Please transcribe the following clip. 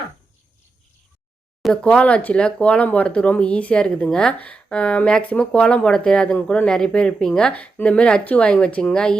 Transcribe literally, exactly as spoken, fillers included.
இந்த கோலம் அச்சில் கோலம் போடுறதுக்கு ரொம்ப ஈஸியாக இருக்குதுங்க. மேக்ஸிமம் கோலம் போட தெரியாதவங்க கூட நிறைய பேர் இருப்பீங்க. இந்தமாரி அச்சு வாங்கி வச்சுங்க.